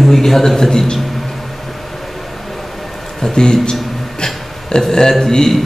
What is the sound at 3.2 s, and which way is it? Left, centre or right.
Speech, left.